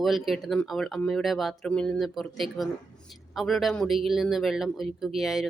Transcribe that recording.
കൂവൽ കേട്ടതും അവൾ അമ്മയുടെ ബാത്റൂമിൽ നിന്ന് പുറത്തേക്ക് വന്നു. അവളുടെ മുടിയിൽ നിന്ന് വെള്ളം ഒലിക്കുകയായിരുന്നു.